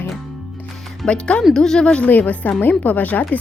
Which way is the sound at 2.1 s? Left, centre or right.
Left.